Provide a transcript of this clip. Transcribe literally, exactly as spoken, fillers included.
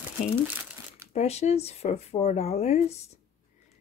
paint brushes for four dollars.